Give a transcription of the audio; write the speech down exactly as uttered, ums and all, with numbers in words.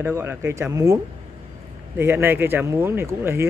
Nó gọi là cây trà muống. Thì hiện nay cây trà muống thì cũng là hiếm.